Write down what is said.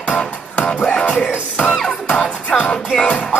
Black kiss. It's about the time again.